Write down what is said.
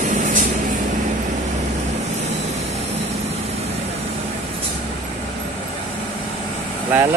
Lele.